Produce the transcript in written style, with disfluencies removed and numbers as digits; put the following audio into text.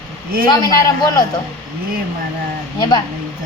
સ્વામિનારાયણ બોલો તો. હે મહારાજ. હે બા.